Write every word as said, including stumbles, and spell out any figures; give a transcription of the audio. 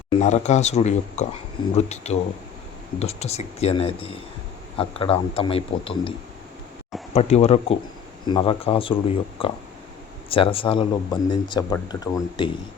నరకాసురుడి యొక్క మృతితో దుష్టశక్తి అనేది అక్కడ అంతమైపోతుంది. అప్పటి వరకు నరకాసురుడి యొక్క చెరసాలలో బంధించబడ్డటువంటి.